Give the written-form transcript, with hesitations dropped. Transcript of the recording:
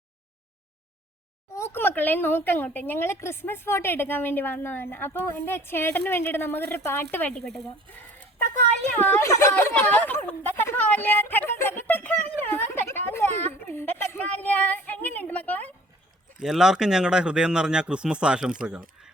നോക്ക് മക്കളെ, നോക്കങ്ങോട്ട്. ഞങ്ങൾ ക്രിസ്മസ് ഫോട്ടോ എടുക്കാൻ വേണ്ടി വന്നതാണ്. അപ്പോൾ എന്റെ ചേട്ടന് വേണ്ടിയിട്ട് നമുക്കൊരു പാട്ട് പാടി കൊടുക്കാം. തക്കാളിയാ, തക്കാളിയാ, ഉണ്ട തക്കാളിയാ, തക്ക തക്ക തക്കാളിയാ, തക്കാളിയാ, ഉണ്ട തക്കാളിയാ. എങ്ങനെയുണ്ട് മക്കളെ? എല്ലാവർക്കും ഞങ്ങളുടെ ഹൃദയം നിറഞ്ഞ ക്രിസ്മസ് ആശംസകൾ.